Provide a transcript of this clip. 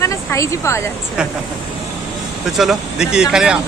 সাইজই পাওয়া যাচ্ছে। তো চলো দেখি এখানে।